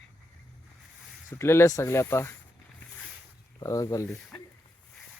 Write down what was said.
सुटलेले आहेत सगळे आता. पळायला चालली.